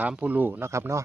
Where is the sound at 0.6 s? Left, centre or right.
Right.